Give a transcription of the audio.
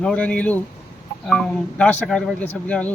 గౌరవనీయులు రాష్ట్ర కార్యవర్గ సభ్యురాలు.